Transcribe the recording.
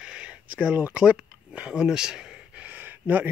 It's got a little clip on this nut.